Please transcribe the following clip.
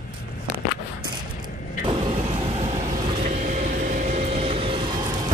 (no speech)